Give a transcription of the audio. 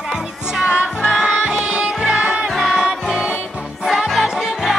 Szafa i granaty, za każdym.